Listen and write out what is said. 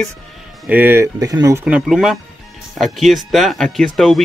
Déjenme buscar una pluma. Aquí está ubicado.